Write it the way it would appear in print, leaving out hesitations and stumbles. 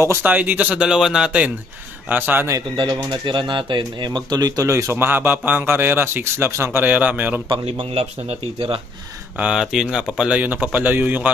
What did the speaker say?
Focus tayo dito sa dalawa natin. Sana itong dalawang natira natin eh, magtuloy-tuloy. So mahaba pa ang karera, 6 laps ang karera, meron pang 5 laps na natitira. At yun nga, papalayo na papalayo yung